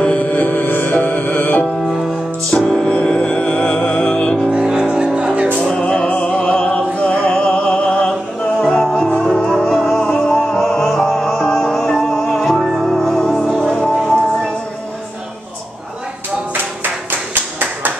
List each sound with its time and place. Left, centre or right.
0.0 s music: left
2.5 s music: centre
4.5 s music: centre
5.6 s music: centre
16.8 s a sound: right